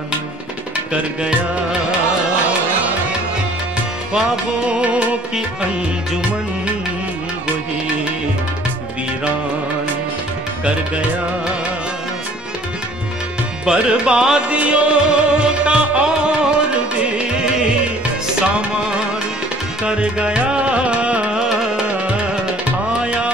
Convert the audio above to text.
कर गया। ख्वाबों की अंजुमन वही वीरान कर गया। बर्बादियों का और भी सामान कर गया। आया।